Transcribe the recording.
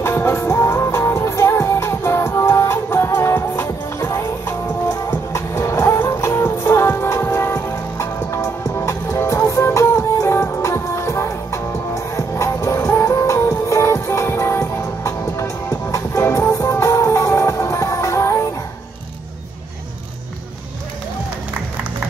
There's nobody feeling in the whole wide world tonight. I don't care what's wrong or right. Don't stop blowing up my life. I get better when I'm 59. Don't stop blowing up my mind.